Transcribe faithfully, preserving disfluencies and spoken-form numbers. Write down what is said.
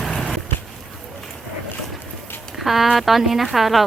ค่ะ ตอนนี้นะคะเรา